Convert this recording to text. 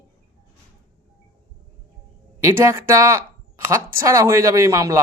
এটা একটা হাতছাড়া হয়ে যাবে এই মামলা।